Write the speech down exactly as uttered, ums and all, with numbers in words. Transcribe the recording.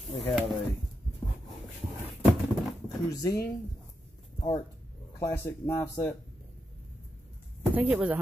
We have a Cuisinart Classic knife set. I think it was a.